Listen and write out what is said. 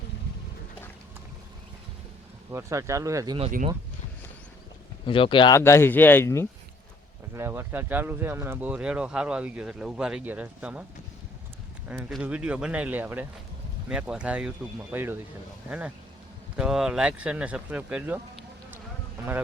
વરસાદ ચાલુ છે ધીમો ધીમો, જો કે આગાહી છે આજની, એટલે વરસાદ ચાલુ છે. હમણાં બહુ રેડો સારો આવી ગયો છે, એટલે ઊભા રહી ગયા રસ્તામાં અને કીધું વિડીયો બનાવી લે આપણે, મેકવા થાય યુટ્યુબમાં પડ્યો છે, હે ને? તો લાઈક, શેર ને સબસ્ક્રાઈબ કરજો અમારા.